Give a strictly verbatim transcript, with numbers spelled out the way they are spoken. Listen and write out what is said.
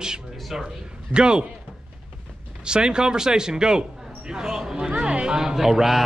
Yes, sir. Go. Same conversation, go. Hi. All right.